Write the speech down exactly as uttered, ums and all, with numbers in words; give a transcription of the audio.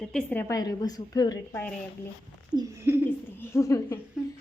तर तिसऱ्या पायरी बसू, फेवरेट पायरी आहे आपली तिसरी.